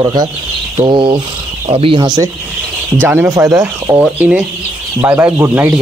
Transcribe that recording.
रखा है, तो अभी यहाँ से जाने में फ़ायदा है और इन्हें bye bye good night.